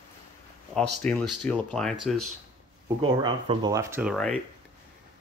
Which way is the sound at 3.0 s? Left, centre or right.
Centre.